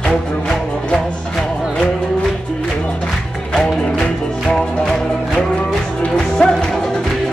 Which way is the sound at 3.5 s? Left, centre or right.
Centre.